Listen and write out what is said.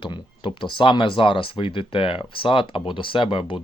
Тобто саме зараз ви йдете в сад або до себе, або